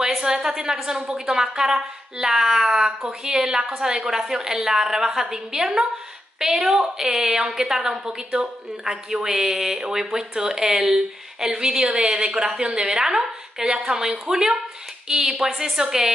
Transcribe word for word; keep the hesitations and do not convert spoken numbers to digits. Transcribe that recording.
Pues eso, de estas tiendas que son un poquito más caras, las cogí en las cosas de decoración en las rebajas de invierno, pero eh, aunque tarda un poquito, aquí os he, os he puesto el, el vídeo de decoración de verano, que ya estamos en julio. Y pues eso, que